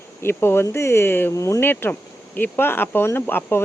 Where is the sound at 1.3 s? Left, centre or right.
Left.